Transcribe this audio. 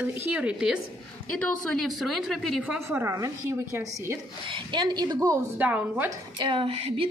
Here it is. It also leaves through infrapiriform foramen. Here we can see it. And it goes downward.